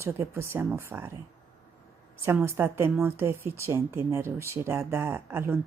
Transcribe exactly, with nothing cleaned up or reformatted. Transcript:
Ciò che possiamo fare. Siamo state molto efficienti nel riuscire ad allontanare.